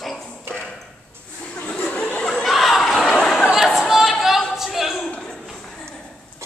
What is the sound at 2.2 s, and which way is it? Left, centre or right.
Chuckle, centre.